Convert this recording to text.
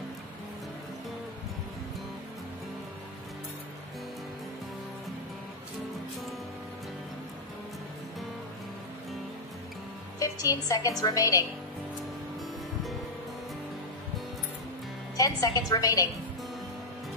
15 seconds remaining. 10 seconds remaining.